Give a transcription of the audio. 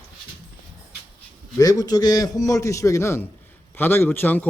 외부 쪽에 홈멀티 시외기는 바닥에 놓지 않고.